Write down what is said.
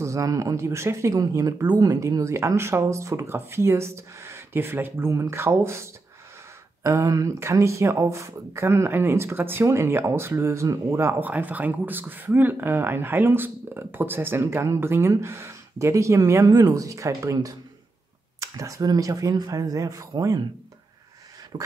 Zusammen und die Beschäftigung hier mit Blumen, indem du sie anschaust, fotografierst, dir vielleicht Blumen kaufst, kann eine Inspiration in dir auslösen oder auch einfach ein gutes Gefühl, einen Heilungsprozess in Gang bringen, der dir hier mehr Mühelosigkeit bringt. Das würde mich auf jeden Fall sehr freuen. Du